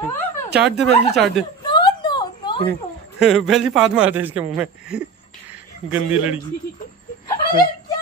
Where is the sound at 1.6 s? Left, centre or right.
Centre.